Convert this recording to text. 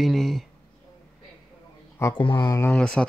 Bine. Acum l-am lăsat.